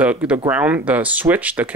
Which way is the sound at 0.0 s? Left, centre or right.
Centre.